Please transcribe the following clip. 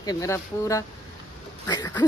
Camera पूरा।